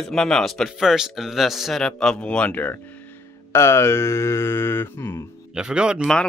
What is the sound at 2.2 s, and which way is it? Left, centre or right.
Speech, left.